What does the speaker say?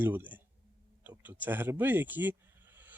Люди. Тобто це гриби, які